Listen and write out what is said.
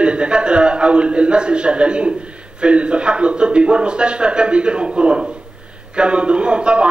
الدكاترة أو الناس اللي شغالين في الحقل الطبي جوه المستشفى كان بيجي لهم كورونا. كان من ضمنهم طبعا.